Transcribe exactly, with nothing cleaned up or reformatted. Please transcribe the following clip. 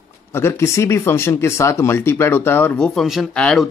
अगर किसी भी फंक्शन के साथ मल्टीप्लाइड होता है और वो फंक्शन ऐड होता।